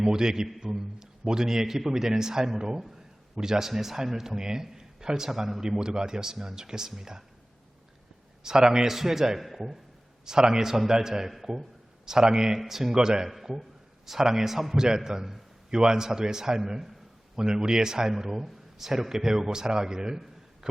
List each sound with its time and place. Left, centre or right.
0.0 s a man's voice: centre
8.4 s a man's voice: centre
13.3 s a man's voice: centre